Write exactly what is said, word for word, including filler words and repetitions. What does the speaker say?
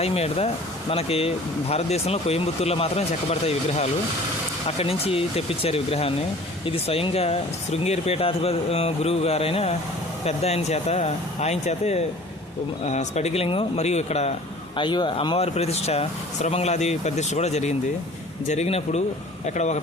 మీద మనకి భారతదేశంలో కోయంబత్తూరులో మాత్రమే చెక్కబడతాయి విగ్రహాలు. అక్కడి నుంచి తెప్పించారు ఈ విగ్రహాన్ని. ఇది స్వయంగా శృంగేరి పీఠాధిపతి గురువు గారైన పెద్ద ఆయన చేత ఆయన చేతే స్ఫటికలింగం మరియు ఇక్కడ అయ్యో అమ్మవారి ప్రతిష్ట, సురమంగళాదేవి ప్రతిష్ట కూడా జరిగింది. జరిగినప్పుడు అక్కడ ఒక.